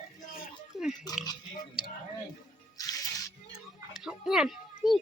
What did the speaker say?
Yum.